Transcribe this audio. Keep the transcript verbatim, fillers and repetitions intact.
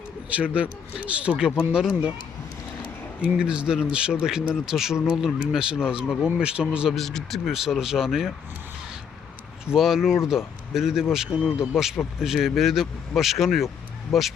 İçeride stok yapanların da İngilizlerin dışarıdakilerin taşeron olduğunu bilmesi lazım. Bak on beş Temmuz'da biz gittik mi Saraçhane'ye? Vali orada, belediye başkanı orada, başbak, şey, belediye başkanı yok. Baş